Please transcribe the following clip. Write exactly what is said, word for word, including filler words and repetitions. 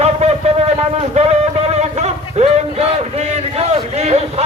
সর্বস্তরের মানুষ দলে দলে যোগ দিন, যোগ দিন, যোগ দিন।